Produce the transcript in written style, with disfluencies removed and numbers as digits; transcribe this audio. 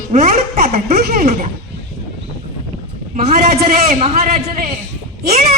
ಓಡುತ್ತಾ ಬಂದು ಹೇಳಿದ. ಮಹಾರಾಜರೇ, ಮಹಾರಾಜರೇ! ಏನ?